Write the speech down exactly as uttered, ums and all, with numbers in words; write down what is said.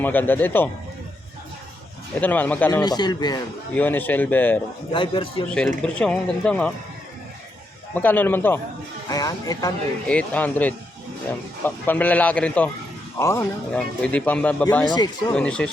Maganda. Ito. Ito naman, magkano na to? Unisilver. Unisilver. Divers Unisilver. Silver siya, oh, ang ganda nga. Magkano naman to? Ayan, eight hundred. eight hundred. Ayan. Pa panlalaki rin to. Oo, no. Ayan, pwede pang babae, no? Unisex, oh. Unisex.